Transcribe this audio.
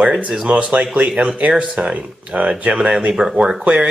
Is most likely an air sign, Gemini, Libra, or Aquarius.